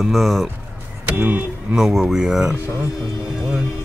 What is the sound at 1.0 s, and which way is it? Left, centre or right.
Speech, right.